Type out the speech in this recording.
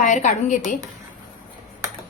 बाहेर काढून घेते.